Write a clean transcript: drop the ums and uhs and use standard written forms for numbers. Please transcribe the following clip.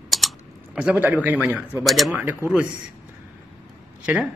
Pasal apa tak boleh makan banyak? Sebab badan mak dia kurus. Macam mana?